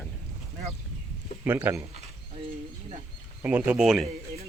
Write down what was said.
นะครับ เหมือนกันบ่ ไอ้นี่นะ ข้างบนเทอร์โบนี่ ไอ้นั่น